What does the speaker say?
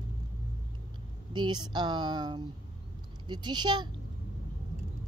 This Leticia.